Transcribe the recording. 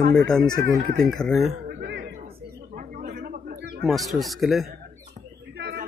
लंबे टाइम से गोलकीपिंग कर रहे हैं मास्टर्स के लिए।